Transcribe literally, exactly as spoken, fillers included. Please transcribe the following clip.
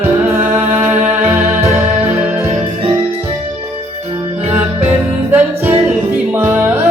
หากเป็นดังเช่นที่หมา